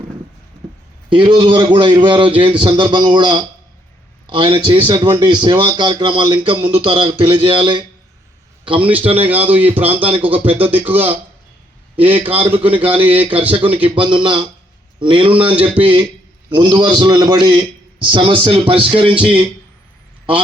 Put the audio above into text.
ఈ రోజు వరకు కూడా 26వ జయంతి సందర్భంగా కూడా ఆయన చేసినటువంటి సేవా కార్యక్రమాలను ఇంకా ముందు తరాలకు తెలియజేయాలి. కమ్యూనిస్ట్ అనే కాదు, ఈ ప్రాంతానికి ఒక పెద్ద దిక్కుగా ఏ కార్మికుని కానీ ఏ కర్షకునికి ఇబ్బంది ఉన్నా నేనున్నా అని చెప్పి ముందు వరుసలో నిలబడి సమస్యలు పరిష్కరించి.